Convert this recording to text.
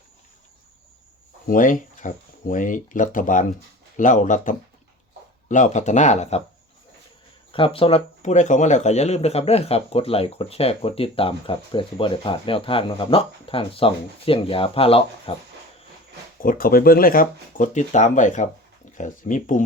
หวยครับ หวยรัฐบาลลาวพัฒนาล่ะครับ ครับ สำหรับผู้ใดเข้ามาแล้วก็อย่าลืมนะครับเด้อครับ กดไลค์ กดแชร์ กดติดตามครับ เพื่อสิบ่ได้พลาดแนวทางเนาะครับเนาะ ทางช่องเซียงยาพาเลาะครับ กดเข้าไปเบิ่งเลยครับ กดติดตามไว้ครับ ก็สิมีปุ่ม